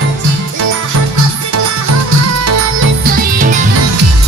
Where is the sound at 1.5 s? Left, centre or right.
Right.